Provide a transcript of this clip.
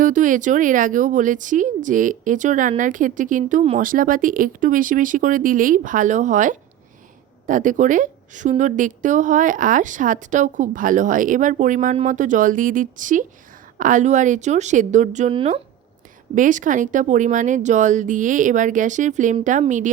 যেহেতু এঁচোড়, এর আগেও বলেছি যে এঁচোড় রান্নার ক্ষেত্রে কিন্তু মশলাপাতি একটু বেশি বেশি করে দিলেই ভালো হয়, তাতে করে সুন্দর দেখতেও হয় আর স্বাদটাও খুব ভালো হয়। এবার পরিমাণ মতো জল দিয়ে দিচ্ছি আলু আর এঁচোড় সেদ্ধর জন্য। বেশ খানিকটা পরিমাণে জল দিয়ে এবার গ্যাসের ফ্লেমটা মিডিয়াম।